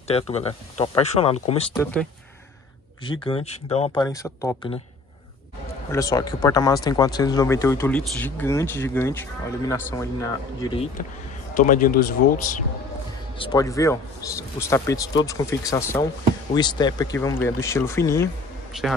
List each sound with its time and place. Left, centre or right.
0.1 s speech: centre
3.0 s speech: centre
5.9 s speech: centre
13.4 s speech: centre